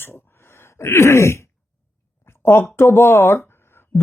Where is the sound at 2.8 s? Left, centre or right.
Left.